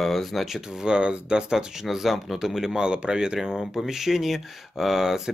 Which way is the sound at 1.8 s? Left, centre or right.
Centre.